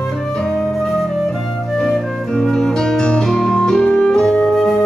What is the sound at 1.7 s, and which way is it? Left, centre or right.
Music, centre.